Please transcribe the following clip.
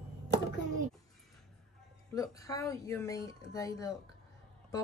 Look how yummy they look.